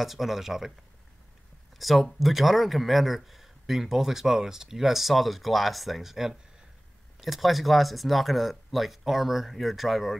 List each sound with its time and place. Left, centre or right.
0.0 s speech: centre
1.8 s speech: centre